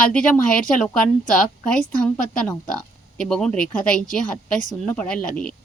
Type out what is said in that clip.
मालतीच्या माहेरच्या लोकांचा काहीच थांगपत्ता नव्हता. ते बघून रेखाताईंचे हातपाय सुन्न पडायला लागले.